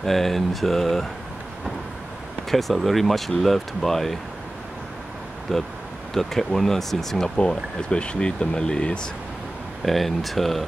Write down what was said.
And cats are very much loved by the cat owners in Singapore, especially the Malays. And